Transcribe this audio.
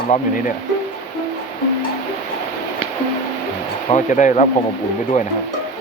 ล้อมอยู่นี้เนี่ย เขาจะได้รับความอบอุ่นไปด้วยนะครับ